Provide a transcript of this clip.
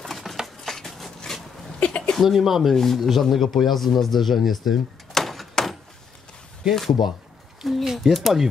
No nie mamy żadnego pojazdu na zderzenie z tym. Jest Kuba? Nie. Jest paliwo.